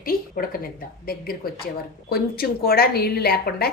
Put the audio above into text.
ఉడకనిద్దాం దగ్గరికి వచ్చే వరకు. కొంచెం కూడా నీళ్లు లేకుండా.